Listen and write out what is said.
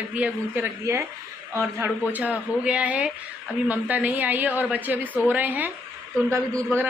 रख दिया, गूंथ के रख दिया है और झाड़ू पोछा हो गया है। अभी ममता नहीं आई है और बच्चे अभी सो रहे हैं, तो उनका भी दूध वगैरह।